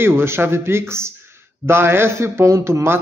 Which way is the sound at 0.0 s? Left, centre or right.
Right.